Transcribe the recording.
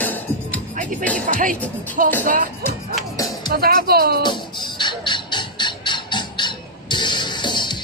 Ay, kipay, kipay. Bongga. Pasabog.